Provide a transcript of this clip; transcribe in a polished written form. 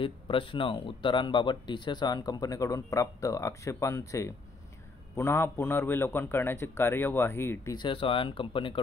प्रश्न उत्तरांबाबत TCS ion कंपनीकडून प्राप्त आक्षेपांचे पुन्हा पुनर्विलोकन करण्याची कार्यवाही TCS ion कंपनीकडून.